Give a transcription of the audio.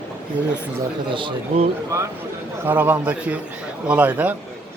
Görüyorsunuz arkadaşlar, bu karavandaki olayda.